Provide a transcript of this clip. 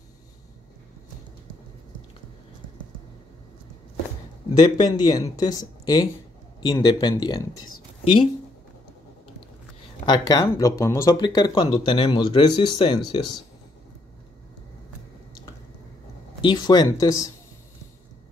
Dependientes e independientes. Y acá lo podemos aplicar cuando tenemos resistencias y fuentes.